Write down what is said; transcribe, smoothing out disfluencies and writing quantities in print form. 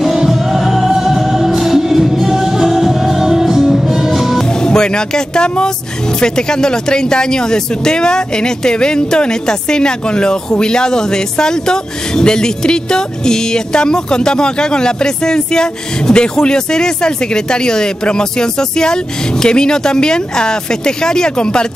Bueno, acá estamos festejando los 30 años de SUTEBA en este evento, en esta cena con los jubilados de Salto del distrito, y contamos acá con la presencia de Julio Cereza, el secretario de Promoción Social, que vino también a festejar y a compartir.